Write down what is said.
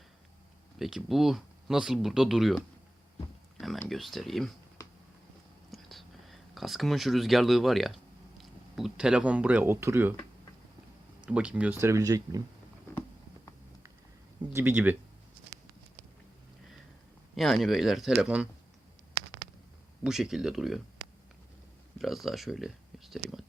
Peki bu nasıl burada duruyor? Hemen göstereyim. Evet. Kaskımın şu rüzgarlığı var ya. Bu telefon buraya oturuyor. Dur bakayım, gösterebilecek miyim? Gibi gibi. Yani beyler, telefon bu şekilde duruyor. Biraz daha şöyle göstereyim.